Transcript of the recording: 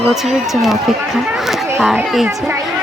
বছরের জন্য অপেক্ষা। আর এই যে।